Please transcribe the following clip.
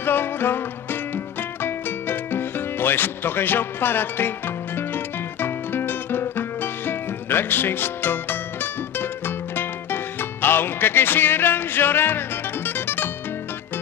Adoro, puesto que yo para ti no existo, aunque quisiera llorar.